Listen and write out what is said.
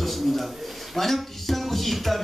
좋습니다. 만약 비슷한 곳이 있다면.